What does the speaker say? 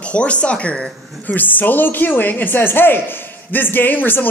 Poor sucker who's solo queuing and says, hey, this game where someone